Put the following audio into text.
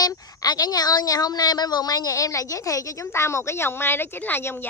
Cả nhà ơi, ngày hôm nay bên vườn mai nhà em lại giới thiệu cho chúng ta một cái dòng mai, đó chính là dòng.